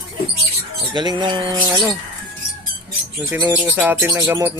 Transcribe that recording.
Ang galing nung ano, nung tinuro sa atin ng gamot.